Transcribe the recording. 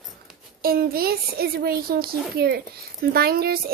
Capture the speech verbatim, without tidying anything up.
And this is where you can keep your binders.